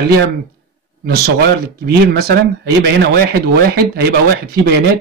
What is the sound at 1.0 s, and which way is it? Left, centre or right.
Speech, right.